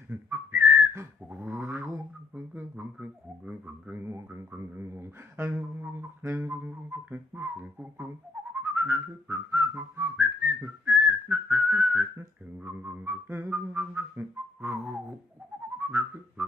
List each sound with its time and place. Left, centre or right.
0.3 s whistling: right
1.3 s a sound: right
2.7 s music: right
3.9 s a sound: right
6.4 s music: right
8.5 s whistling: right
11.0 s whistling: right
12.6 s music: right
15.8 s whistling: right